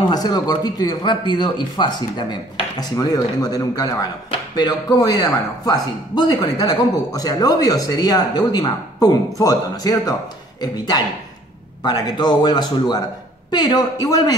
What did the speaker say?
Vamos a hacerlo cortito y rápido y fácil también. Casi me olvido que tengo que tener un cable a mano. Pero, ¿cómo viene la mano? Fácil. Vos desconectás la compu. O sea, lo obvio sería, de última, ¡pum! Foto, ¿no es cierto? Es vital para que todo vuelva a su lugar. Pero, igualmente,